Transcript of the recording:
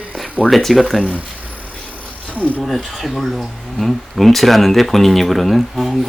몰래 찍었더니 성 노래 잘 불러. 응? 음치라는데 본인 입으로는.